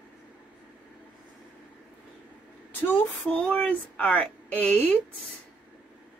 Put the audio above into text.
2 fours are 8.